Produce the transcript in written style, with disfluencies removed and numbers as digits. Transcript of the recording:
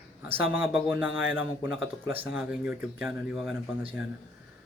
Sa mga bago na nga lamang po nakatuklas ng aking YouTube channel, Hiwaga ng Pangasinan.